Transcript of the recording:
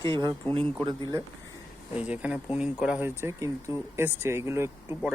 এইভাবে প্রুনিং করে দিলে, এই যে এখানে প্রুনিং করা হয়েছে কিন্তু এসছে, এগুলো একটু পরে।